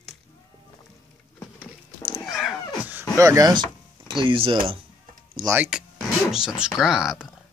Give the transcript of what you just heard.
Alright guys, please like, subscribe,